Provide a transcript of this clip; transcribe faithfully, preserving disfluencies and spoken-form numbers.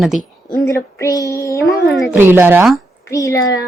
ఇందులో ప్రేమ ఉన్నది. ప్రియులారా. ప్రియులారా.